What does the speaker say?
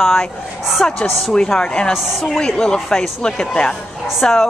Such a sweetheart and a sweet little face. Look at that. So.